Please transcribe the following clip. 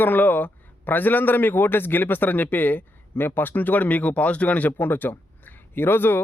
ప్రజలందరూ మీకు ఓట్లేసి గెలిపిస్తారని చెప్పి మేము ఫస్ట్ నుంచి కూడా మీకు పాజిటివ్గానే చెప్పుకుంటూ వచ్చాం. ఈరోజు.